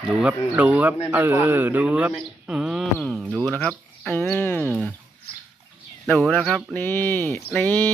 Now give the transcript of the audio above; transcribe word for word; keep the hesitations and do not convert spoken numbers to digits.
ดูครับดูครับ เออ ดูครับ อืมดูนะครับ เออ ดูนะครับ นี่ นี่